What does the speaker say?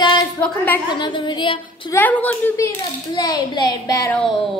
Guys, welcome back to another video. Today we're going to be in a Beyblade battle.